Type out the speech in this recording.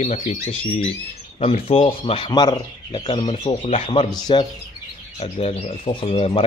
ما فيه حتى شي، ما منفوخ ما أحمر. الا كان منفوخ ولا أحمر بزاف هذا الفوخ المريض.